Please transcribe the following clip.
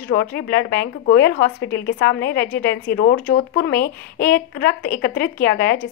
Rotary blood bank Goyal hospital के सामने residency road Jodhpur में एक रक्त एकत्रित किया गया।